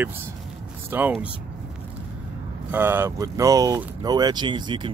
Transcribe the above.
Stones with no etchings. You can